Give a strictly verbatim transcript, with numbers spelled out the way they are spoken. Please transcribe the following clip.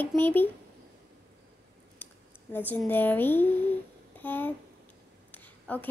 Maybe? Legendary pet. Okay.